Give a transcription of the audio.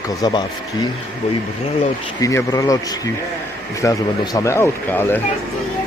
Tylko zabawki, bo i breloczki, nie breloczki. Myślałem, że będą same autka, ale.